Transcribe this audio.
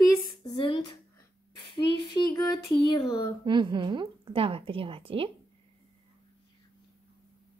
Sind pfiffige Tiere. Угу. Давай, переводи.